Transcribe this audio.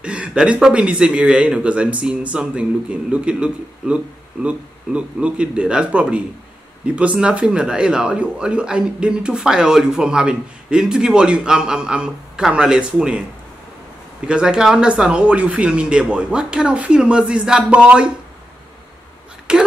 That is probably in the same area, you know, because I'm seeing something looking, look it, look, look, look, look, look it there. That's probably the person that filmed that. Hey, all you, they need to fire all you from having, they need to give all you camera-less phone here. Because I can't understand all you filming there, boy. What kind of filmers is that, boy? What kind